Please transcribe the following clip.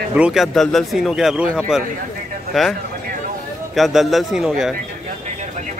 Bro क्या दलदल scene हो गया ब्रो यहाँ पर, है क्या दलदल सीन हो गया है।